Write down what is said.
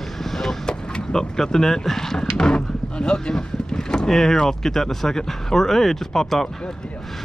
Oh, got the net. Unhooked him. Yeah, here, I'll get that in a second. Or, hey, it just popped out. Good deal.